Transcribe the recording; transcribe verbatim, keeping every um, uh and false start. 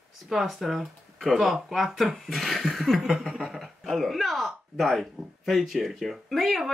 Spostalo. Cosa? Po, quattro. Allora. No! Dai, fai il cerchio. Ma io voglio.